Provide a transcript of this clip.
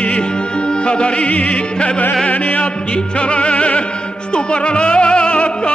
Catarì, che vene a dicere stu parlà.